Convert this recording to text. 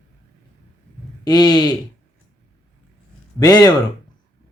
ಈ ಬೇರೆಯವರು.